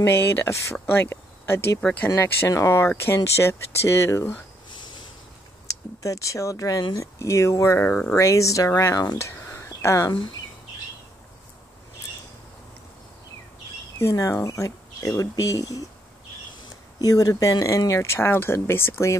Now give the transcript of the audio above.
Made a deeper connection or kinship to the children you were raised around. You know, like, it would be, you would have been in your childhood basically.